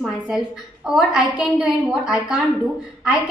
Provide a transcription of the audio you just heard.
Myself, what I can do and what I can't do. I